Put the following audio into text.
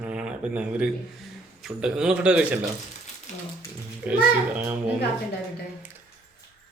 പിന്നെ ഇവര് ഫുഡ്, നിങ്ങൾ ഫുഡ് കഴിച്ചല്ലോ? കഴിച്ച് ഇറങ്ങാൻ പോകുന്നു. കാപ്പി ഉണ്ടാക്കട്ടെ.